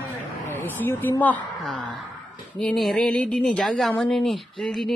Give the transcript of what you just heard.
ECU Timah. Ha. Ni ring LED ni jarang mana ni. Ring LED ni.